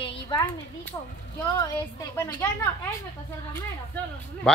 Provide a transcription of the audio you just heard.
Iván me dijo, yo, bueno, yo no, él me pasó el romero. Solo el romero.